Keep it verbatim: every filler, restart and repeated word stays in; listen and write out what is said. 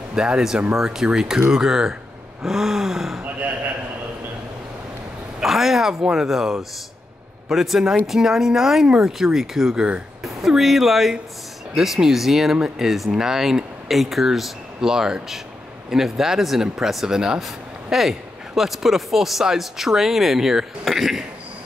That is a Mercury Cougar. My dad had one of those, man. I have one of those, but it's a nineteen ninety-nine Mercury Cougar. Three lights. This museum is nine acres large. And if that isn't impressive enough, hey, let's put a full-size train in here.